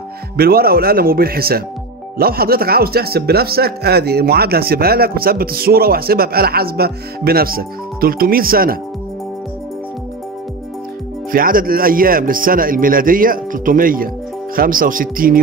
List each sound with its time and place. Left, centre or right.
0.4 s speech: right
11.3 s speech: right